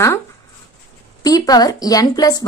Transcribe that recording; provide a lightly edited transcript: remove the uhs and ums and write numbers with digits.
P power n plus.